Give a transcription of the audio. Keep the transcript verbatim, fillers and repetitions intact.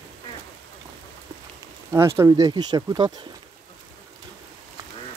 Ástam ide egy kisebb kutat.